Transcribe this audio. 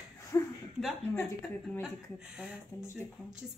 Da? Numai decât, numai decât. Asta nici de cum. Ce.